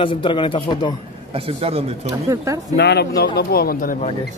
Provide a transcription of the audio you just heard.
Aceptar con esta foto. ¿Aceptar dónde estoy? ¿Aceptar? No puedo contarle para qué es.